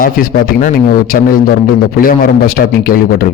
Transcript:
Office பார்த்தீங்கன்னா நீங்கள் சென்னையிலேருந்து வரும்போது இந்த புளியமரம் பஸ் ஸ்டாப் நீங்கள் கேள்விப்பட்டிருப்பீங்க.